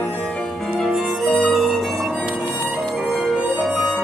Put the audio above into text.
(no speech)